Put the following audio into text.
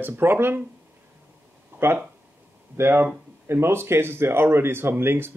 It's a problem, but there are, in most cases, there are already some links.